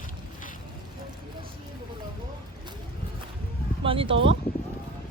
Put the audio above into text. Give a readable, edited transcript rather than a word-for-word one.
많이 더워?